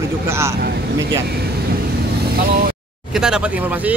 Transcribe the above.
Menuju ke A. Demikian. Kalau kita dapat informasi.